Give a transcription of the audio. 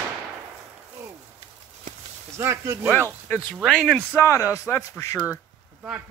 Oh, it's not good news. Well, it's raining sawdust, that's for sure. It's not